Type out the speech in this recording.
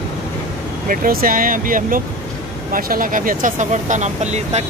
Metro से आए हैं अभी हम लोग। माशाल्लाह काफ़ी अच्छा सफ़र था नामपल्ली तक।